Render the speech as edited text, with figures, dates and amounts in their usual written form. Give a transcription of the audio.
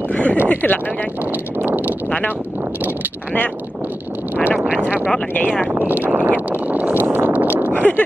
Lạnh không Jay? Lạnh không? Lạnh ha. Lạnh không? Lạnh sao? Đó, lạnh vậy hả? Lạnh vậy.